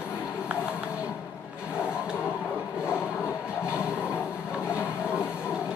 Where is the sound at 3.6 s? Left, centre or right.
Centre.